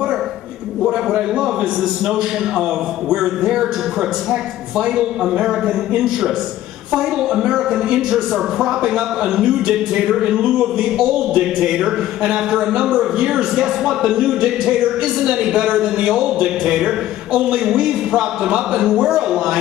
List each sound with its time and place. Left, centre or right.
1.3 s speech: centre